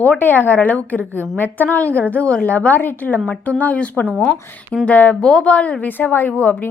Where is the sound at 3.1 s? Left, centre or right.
Centre.